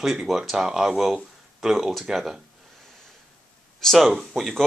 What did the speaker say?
Completely worked out, I will glue it all together. So what you've got